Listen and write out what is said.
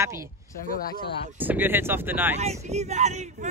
Happy. So I'm go back to that. Some good hits off the Knights.